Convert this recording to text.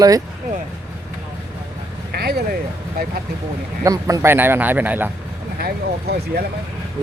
เลย เออหายไปเลยอะใบพัดเทอร์โบเนี่ยหาย แล้วมันไปไหนมันหายไปไหนล่ะ มันหายไปออกท่อเสียแล้วมั้ง